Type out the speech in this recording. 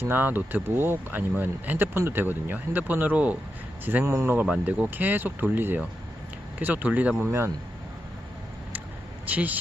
나 노트북 아니면 핸드폰도 되거든요. 핸드폰으로 재생 목록을 만들고 계속 돌리세요. 계속 돌리다 보면 70,